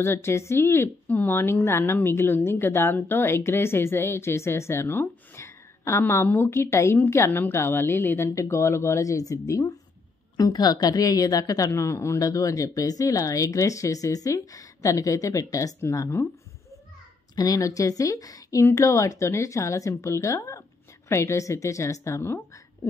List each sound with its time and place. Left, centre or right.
0.0 s a woman's voice: left
1.0 s a woman's voice: left
5.4 s a sound: left
6.2 s a woman's voice: left
10.3 s a woman's voice: left
17.4 s a woman's voice: left
18.6 s speech: left